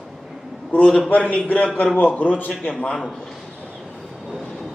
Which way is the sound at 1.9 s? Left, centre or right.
Left.